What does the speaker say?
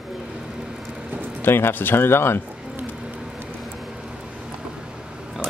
Don't even have to turn it on.